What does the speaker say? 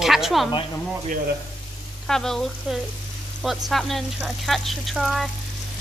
Catch one. Mate, I might be able to have a look at what's happening, try to catch a try.